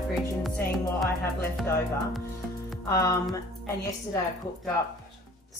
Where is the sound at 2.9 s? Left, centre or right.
Centre.